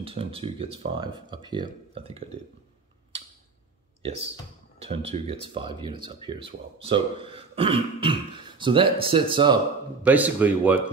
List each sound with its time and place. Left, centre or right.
0.0 s speech: right
4.8 s speech: right
10.0 s a man's voice: centre